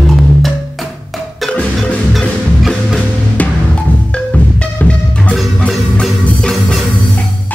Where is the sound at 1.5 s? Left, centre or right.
Centre.